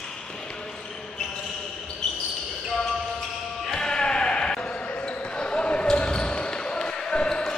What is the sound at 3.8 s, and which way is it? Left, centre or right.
Basketball bounce, centre.